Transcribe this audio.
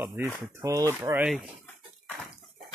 Up here for a toilet break.